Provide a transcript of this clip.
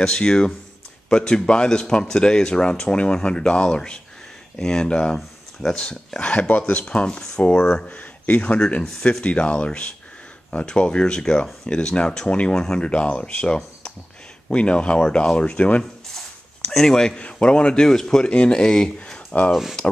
SU. But to buy this pump today is around $2,100. And I bought this pump for $850 12 years ago. It is now $2,100. So we know how our dollar is doing. Anyway, what I want to do is put in a